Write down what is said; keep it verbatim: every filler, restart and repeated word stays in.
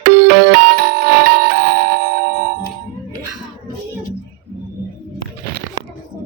(no speech)